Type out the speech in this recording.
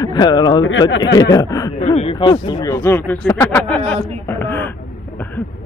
Nó có chị.